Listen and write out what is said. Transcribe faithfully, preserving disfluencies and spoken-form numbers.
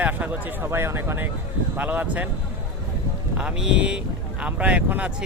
আশা করছি সবাই অনেক অনেক ভালো আছেন। আমি আমরা এখন আছি।